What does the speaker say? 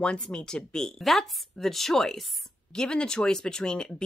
Wants me to be. That's the choice. Given the choice between